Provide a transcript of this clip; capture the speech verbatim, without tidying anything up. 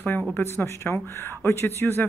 Swoją obecnością. Ojciec Józef.